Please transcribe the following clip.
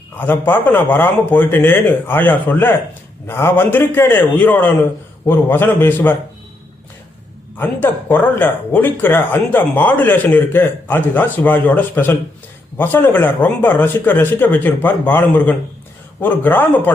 அதை பார்க்க நான் வராம போயிட்டேனேன்னு ஆயா சொல்ல, நான் வந்திருக்கேனே உயிரோடன்னு ஒரு வசனம் பேசுவார். அந்த குரல்ல ஒலிக்கிற அந்த மாடுலேஷன் இருக்கு, அதுதான் சிவாஜியோட ஸ்பெஷல். வசனங்களை ரொம்ப ரசிக்க ரசிக்க வச்சிருப்பார் பாலமுருகன். ஒரு கிராம.